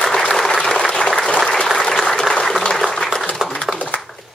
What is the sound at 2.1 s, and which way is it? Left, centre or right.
Applause, centre.